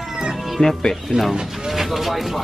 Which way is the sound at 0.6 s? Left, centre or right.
Centre.